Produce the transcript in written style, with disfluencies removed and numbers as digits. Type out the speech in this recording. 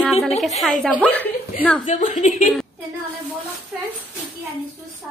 আপোনালোকে চাই যাব ন। তেনেহ'লে ব'লক ফ্ৰেণ্ডছ, কি কি আনিছো।